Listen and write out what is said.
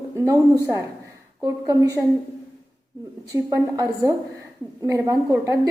9नुसार court कमिशनची पण अर्ज मेहरबान कोर्टात.